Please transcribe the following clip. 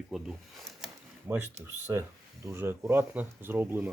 Прикладу. Бачите, все дуже акуратно зроблено.